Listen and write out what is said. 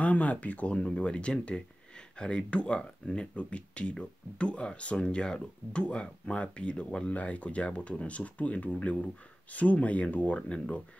Maapi ko honɗum ɓe waɗi jente? Haray du'a neɗɗo ɓittiiɗo, du'a sonjaaɗo, du'a maapiiɗo, wallahi ko jaabotoo ɗum, surtout e ndu lewru suumayee ndu worɗen ɗoo.